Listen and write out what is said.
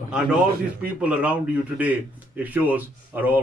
And all these people around you today, it shows, are all.